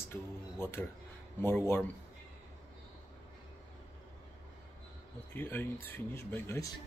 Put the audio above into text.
To water more warm. Okay, I need to finish. Bye guys.